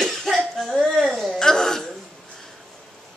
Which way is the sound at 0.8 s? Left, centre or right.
Centre.